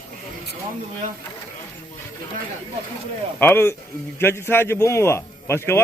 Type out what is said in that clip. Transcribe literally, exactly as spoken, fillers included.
Tamamdır bu ya. Abi cacık sadece bu mu var? Başka var?